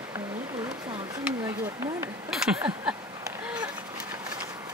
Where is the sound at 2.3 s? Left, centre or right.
Centre.